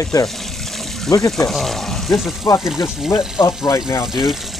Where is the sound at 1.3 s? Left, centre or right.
Centre.